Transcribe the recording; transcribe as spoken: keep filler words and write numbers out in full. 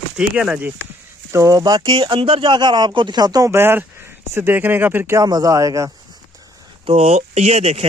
ठीक है ना जी। तो बाकी अंदर जाकर आपको दिखाता हूँ, बाहर से देखने का फिर क्या मज़ा आएगा। तो ये देखें।